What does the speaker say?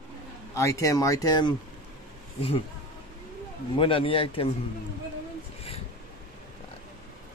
Item item मोनानि item.